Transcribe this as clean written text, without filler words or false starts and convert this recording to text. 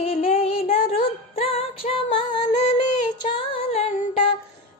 మేలైన రుద్రాక్షమాలలే చాలంట.